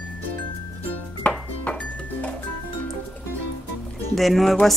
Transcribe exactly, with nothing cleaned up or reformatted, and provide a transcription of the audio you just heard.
De nuevo.